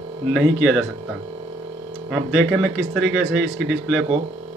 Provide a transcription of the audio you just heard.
नहीं किया जा सकता। अब देखें मैं किस तरीके से इसकी डिस्प्ले को।